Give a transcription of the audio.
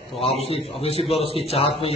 तो आपसे अवैध और उसकी चाहत में।